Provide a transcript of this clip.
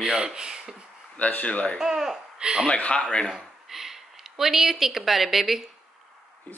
Me up. That shit like, I'm like hot right now. What do you think about it, baby? He's